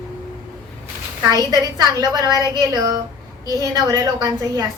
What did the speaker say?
काहीतरी चांगलं बनवायला गेलं की हे नवऱ्या लोकांचं ही असं.